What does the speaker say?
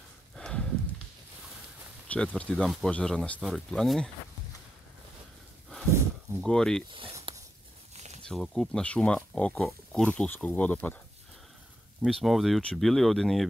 Četvrti dan požara na Staroj planini. Gori celokupna šuma oko Kurtulskog vodopada. Mi smo ovde juče bili, ovde nije